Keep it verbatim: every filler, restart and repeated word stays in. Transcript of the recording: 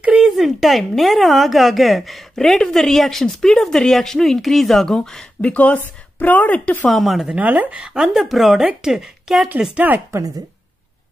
Increase in time, நேரம் ஆக ஆக rate of the reaction, speed of the ரியாக்ஷனும் increase ஆகும். Because product form ஆனதுனால அந்த ப்ராடக்ட் கேட்டலிஸ்டா ஆக்ட் பண்ணுது.